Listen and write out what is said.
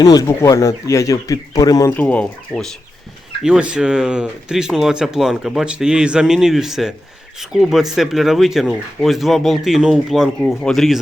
Ну, ось буквально я її поремонтував. Ось. І ось тріснула ця планка. Бачите, я її замінив, і все. Скоби від степлера витягнув, ось два болти, нову планку одрізав.